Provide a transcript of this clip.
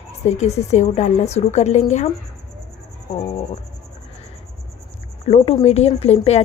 इस तरीके से सेव डालना शुरू कर लेंगे हम और लो to medium flame पे।